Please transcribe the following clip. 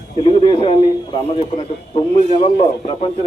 తెలుగుదేశాన్ని ఇప్పుడు అన్న చెప్పినట్టు 9 నెలల్లో ప్రపంచ.